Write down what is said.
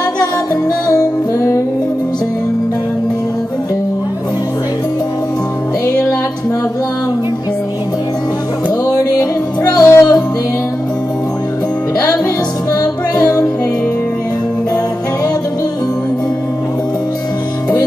I got the numbers and I never do. They liked my blonde hair, Lord, didn't throw them, but I missed my brown hair and I had the blues. With